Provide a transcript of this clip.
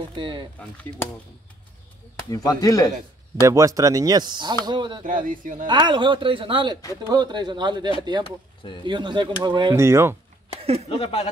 Antiguos. Infantiles. De vuestra niñez. Ah, los juegos tradicionales. Ah, los juegos tradicionales. Estos juegos tradicionales de hace tiempo. Sí. Y yo no sé cómo se juega. Ni yo. Lo que pasa.